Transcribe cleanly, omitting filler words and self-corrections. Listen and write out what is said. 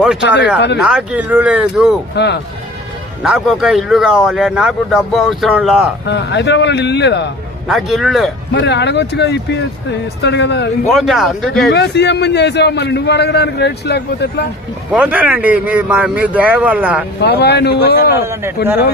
పోస్టారుగా నాకు ఇల్లు లేదు, నాకు ఒక ఇల్లు కావాలి, నాకు డబ్బు అవసరంలా. హైదరాబాద్ లో ఇల్లు లేదా? నాకు ఇల్లులే. మరి అడగొచ్చుగా, ఇస్తాడు కదా. పోతా, అందుకే. నువ్వే సీఎం చేసావు, మళ్ళీ నువ్వు అడగడానికి రైట్స్ లేకపోతే ఎట్లా? పోతానండి, మీ దయ వల్ల. బాబాయ్, నువ్వు కొన్ని రోజులు.